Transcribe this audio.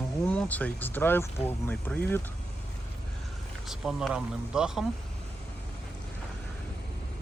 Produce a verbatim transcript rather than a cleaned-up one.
Гуму, це X-Drive, повний привід з панорамним дахом.